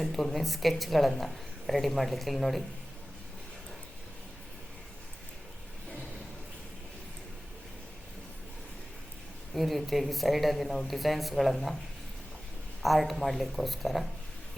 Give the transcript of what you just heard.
Tool means ಸ್ಕೆಚ್ಗಳನ್ನು ready ಮಾಡಲಿಕ್ಕೆ. ಇಲ್ಲಿ ನೋಡಿ, ಈ ರೀತಿಯಾಗಿ ಸೈಡಲ್ಲಿ ನಾವು ಡಿಸೈನ್ಸ್ಗಳನ್ನು ಆರ್ಟ್ ಮಾಡಲಿಕ್ಕೋಸ್ಕರ.